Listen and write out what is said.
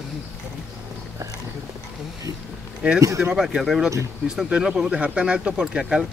Es el sistema para que el rebrote, ¿listo? Entonces no lo podemos dejar tan alto porque acá la